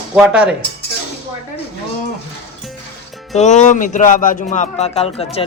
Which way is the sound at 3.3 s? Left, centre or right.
Left.